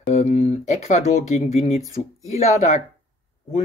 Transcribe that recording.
Ecuador gegen Venezuela, da holen